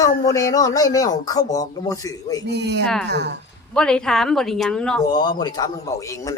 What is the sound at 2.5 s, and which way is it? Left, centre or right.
Speech, right.